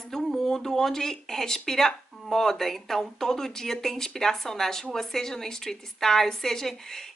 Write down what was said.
Do mundo onde respira moda. Então, todo dia tem inspiração nas ruas, seja no street style, seja